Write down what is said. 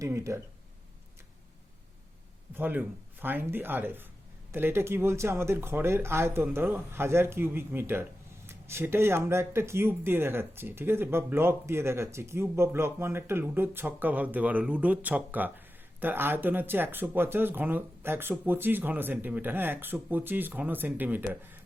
Centimetre volume, find the RF. তাহলে এটা কি বলছে? আমাদের ঘরের আয়তন ধরো 1000 কিউবিক মিটার, সেটাই আমরা একটা কিউব দিয়ে দেখাচ্ছি, ঠিক আছে, বা ব্লক দিয়ে দেখাচ্ছি। কিউব বা ব্লক মানে একটা লুডোর ছক্কা ভাবতে পারো, লুডোর ছক্কা। তার আয়তন হচ্ছে 150 ঘন, 125 ঘন সেন্টিমিটার, হ্যাঁ, 125 ঘন সেন্টিমিটার।